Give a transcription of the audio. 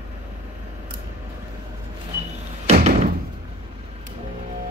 (no speech)